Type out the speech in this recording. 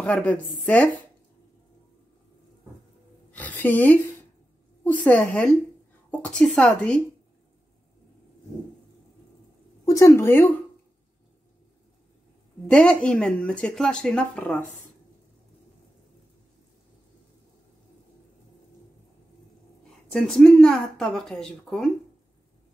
المغاربة بزاف، خفيف وسهل واقتصادي وتنبغيوه دائما، ما تيطلعش لينا في الراس. تنتمنى هاد الطبق يعجبكم.